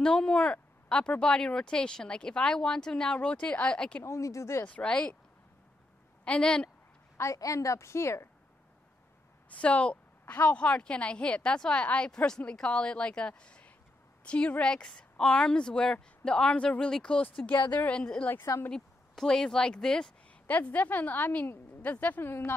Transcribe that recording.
No more upper body rotation. Like if I want to now rotate, I can only do this, right? And then I end up here. So how hard can I hit? That's why I personally call it like a T-Rex arms, where the arms are really close together and like somebody plays like this. That's definitely, I mean, that's definitely not.